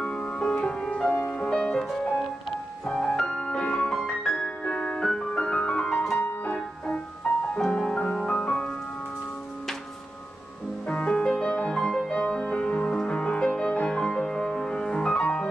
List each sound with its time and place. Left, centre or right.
0.0 s music: centre
1.8 s music: centre
10.9 s music: centre